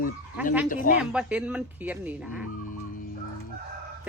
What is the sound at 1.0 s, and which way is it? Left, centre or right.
Speech, centre.